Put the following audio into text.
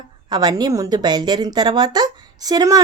అవన్నీ ముందు బయలుదేరిన తర్వాత సినిమా.